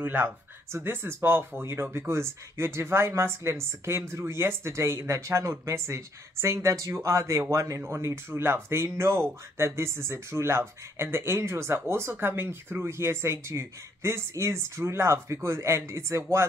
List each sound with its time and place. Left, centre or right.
0.0 s speech: right